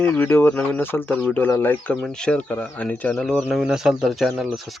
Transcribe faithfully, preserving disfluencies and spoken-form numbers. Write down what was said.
व्हिडिओवर नवीन असाल तर व्हिडिओला like, comment, share करा आणि चॅनलवर नवीन असाल तर चॅनलला सबस्क्राईब.